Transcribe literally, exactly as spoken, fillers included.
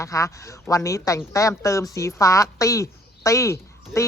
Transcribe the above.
นะคะ วันนี้แต่งแต้มเติมสีฟ้าตี ตี ตี